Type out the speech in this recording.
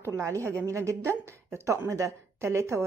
اللي عليها جميلة جدا. الطقم ده.